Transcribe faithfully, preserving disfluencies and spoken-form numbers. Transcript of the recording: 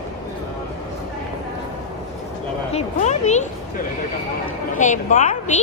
Hey, Barbie. Hey, Barbie.